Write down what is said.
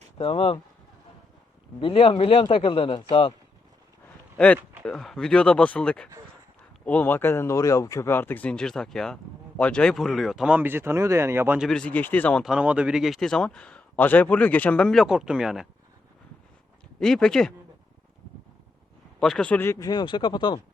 Tamam. Biliyorum biliyorum takıldığını. Sağ ol. Evet, videoda basıldık. Oğlum hakikaten doğru ya, bu köpeğe artık zincir tak ya. Acayip hırlıyor. Tamam bizi tanıyor da yani yabancı birisi geçtiği zaman, tanımadığı biri geçtiği zaman acayip hırlıyor. Geçen ben bile korktum yani. İyi peki. Başka söyleyecek bir şey yoksa kapatalım.